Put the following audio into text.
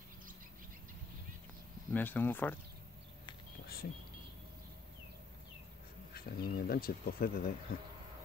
Merrte më fort? Po si. Është një dan që po thetë dhe.